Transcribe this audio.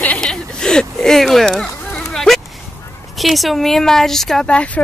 It will. Okay, so me and Maya just got back from